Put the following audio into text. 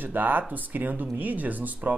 Candidatos criando mídias nos